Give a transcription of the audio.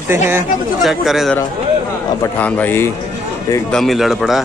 हैं, चेक करें ज़रा। अब पठान भाई एकदम ही लड़ पड़ा।